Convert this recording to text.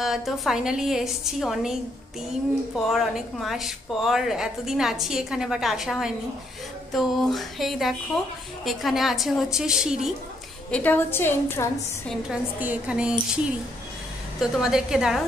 তো ফাইনালি এসছি অনেক দিন পর, অনেক মাস পর। এতদিন আছি এখানে, বাট আসা হয়নি। তো এই দেখো, এখানে আছে হচ্ছে সিঁড়ি, এটা হচ্ছে এন্ট্রান্স, এন্ট্রান্স দিয়ে এখানে সিঁড়ি। তো তোমাদেরকে দাঁড়াও।